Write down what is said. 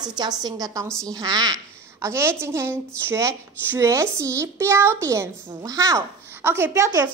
是教新的东西哈。OK，今天学习标点符号。OK，标点。